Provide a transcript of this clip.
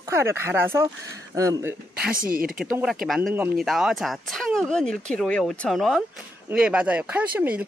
석화를 갈아서 다시 이렇게 동그랗게 만든 겁니다. 자, 창흑은 1kg에 5,000원. 네, 맞아요. 칼슘이